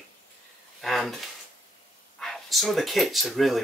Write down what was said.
And some of the kits are really,